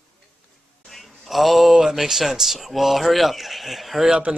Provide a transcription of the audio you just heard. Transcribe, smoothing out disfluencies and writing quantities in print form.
Oh, that makes sense. Well, hurry up. Hurry up and